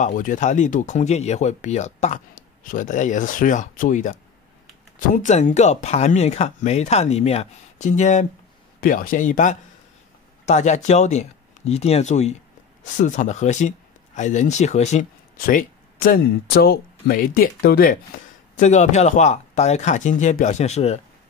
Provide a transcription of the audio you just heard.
我觉得它力度空间也会比较大，所以大家也是需要注意的。从整个盘面看，煤炭里面今天表现一般，大家焦点一定要注意市场的核心，还人气核心，谁？郑州煤电，对不对？这个票的话，大家看今天表现是。